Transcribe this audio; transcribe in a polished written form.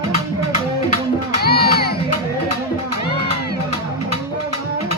பேரு சொன்னா.